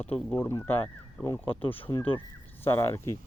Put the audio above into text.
কত গোড় মোটা এবং কত সুন্দর চারা আর কি।